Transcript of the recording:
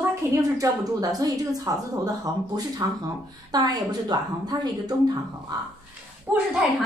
它肯定是遮不住的。所以这个草字头的横不是长横，当然也不是短横，它是一个中长横啊，不是太长。